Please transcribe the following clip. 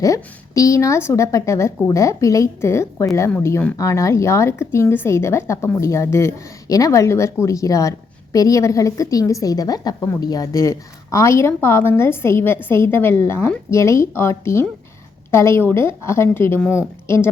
தீயினால் சுடப்பட்டவர் கூட பிழைத்து கொள்ள முடியும். ஆனால் யாருக்கு தீங்கு செய்தவர் தப்ப முடியாது என வள்ளுவர் கூறுகிறார். பெரியவர்களுக்கு தீங்கு செய்தவர் தப்ப முடியாது. ஆயிரம் பாவங்கள் செய்தவெல்லாம் எலை ஆட்டின் தலையோடு அகன்றிடுமோ என்ற.